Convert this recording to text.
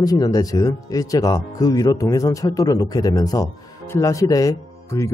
1930년대 즈음 일제가 그 위로 동해선 철도를 놓게 되면서 신라시대의 불교.